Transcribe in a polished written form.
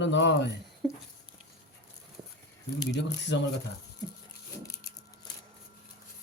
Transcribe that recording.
নয়। তুমি ভিডিও করতেছো আমার কথা?